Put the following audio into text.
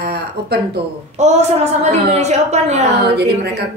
Open tuh. Oh, sama-sama di Indonesia Open ya. Jadi mereka.